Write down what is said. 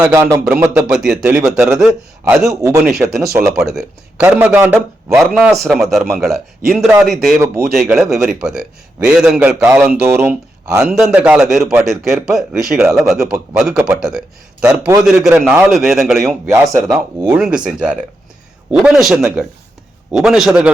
காண்டம் பிரம்மத்தை பற்றிய தெளிவை தர்றது, அது உபனிஷத்துன்னு சொல்லப்படுது. கர்மகாண்டம் வர்ணாசிரம தர்மங்களை, இந்திராதி தேவ பூஜைகளை விவரிப்பது. வேதங்கள் காலந்தோறும் அந்தந்த கால வேறுபாட்டிற்கேற்ப ரிஷிகளால் வகுக்கப்பட்டது. தற்போது இருக்கிற 4 வேதங்களையும் வியாசர் தான் ஒழுங்கு செஞ்சாரு. உபனிஷதங்கள்.